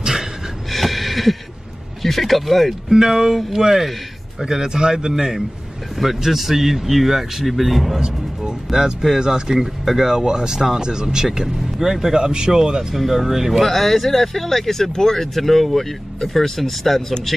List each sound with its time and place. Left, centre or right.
0.0 s a sound: centre
0.7 s a sound: centre
2.0 s speech: centre
2.9 s speech: centre
8.7 s speech: right
11.2 s speech: centre
12.2 s speech: right
12.9 s speech: centre
13.6 s speech: centre